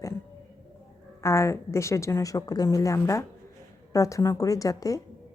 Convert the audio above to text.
আর দেশের জন্য সকলে মিলে আমরা প্রার্থনা করি যাতে।